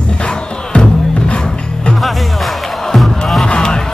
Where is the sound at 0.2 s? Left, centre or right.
Left.